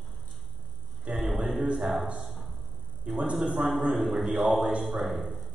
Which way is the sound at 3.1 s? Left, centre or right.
Right.